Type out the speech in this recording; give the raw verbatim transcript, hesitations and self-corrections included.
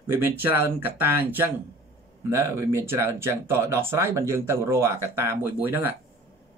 វាមានច្រើនកត្តាអញ្ចឹងណា វាមានច្រើនអញ្ចឹង តដោះស្រាយបានយើងទៅរកអាកត្តាមួយមួយហ្នឹង។